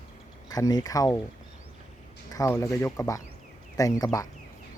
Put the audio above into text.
คันนี้เข้าแล้วก็ยกกระบะ แต่งกระบะ